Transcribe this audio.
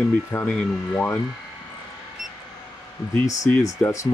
Going to be counting in 1. DC is decimal.